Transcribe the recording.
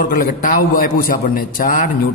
એટલે કે ટાવ આપ્યું છે આપણને 4 ન્યૂટન.